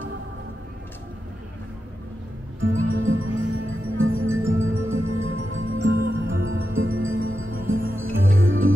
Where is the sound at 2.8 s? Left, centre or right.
Right.